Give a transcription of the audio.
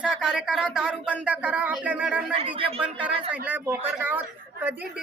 सहकार्य करा, दारू बंद करा. आपल्या मॅडमना डीजे बंद करायला सांगितलंय. भोकर गावात कधी.